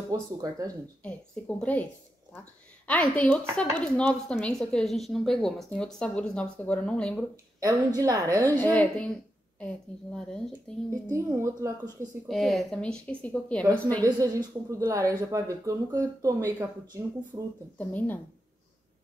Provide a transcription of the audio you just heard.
Pôr açúcar, tá, gente? É, você compra esse, tá? Ah, e tem outros sabores novos também, só que a gente não pegou, mas tem outros sabores novos que agora eu não lembro. É um de laranja. É, tem de laranja, tem... E tem um outro lá que eu esqueci qual que é. É, também esqueci qual que é. Próxima vez a gente compra o de laranja pra ver, porque eu nunca tomei cappuccino com fruta. Também não.